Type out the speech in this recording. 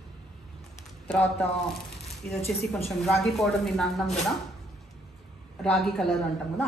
తర్వాత ఇది వచ్చేసి కొంచెం రాగి పౌడర్ నిన్న అన్నాం కదా, రాగి కలర్ అంటాం కదా.